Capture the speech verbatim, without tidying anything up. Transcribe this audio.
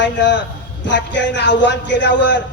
फाटक्यानं आव्हान केल्यावर.